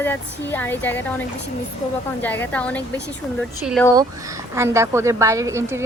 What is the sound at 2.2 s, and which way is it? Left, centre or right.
A woman's voice, centre.